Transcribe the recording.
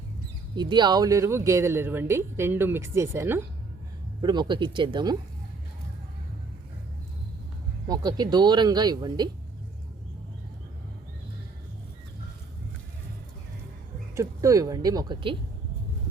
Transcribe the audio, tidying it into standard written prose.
ఇది ఆవుల ఎరువు, గేదెల ఎరువు అండి, రెండు మిక్స్ చేశాను. ఇప్పుడు మొక్కకి ఇచ్చేద్దాము. మొక్కకి దూరంగా ఇవ్వండి, చుట్టూ ఇవ్వండి మొక్కకి.